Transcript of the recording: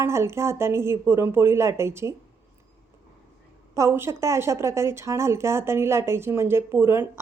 हलक्या हाताने ही पुरणपोळी लाटायची. पाहू शकता अशा प्रकारे छान हलक्या हाताने लाटायची, म्हणजे पुरण.